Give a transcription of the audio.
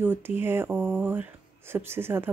होती है और सबसे ज़्यादा।